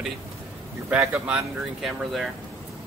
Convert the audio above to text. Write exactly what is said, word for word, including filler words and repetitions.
Your backup monitoring camera there.